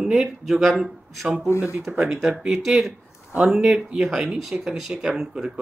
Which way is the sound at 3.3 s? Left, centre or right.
Right.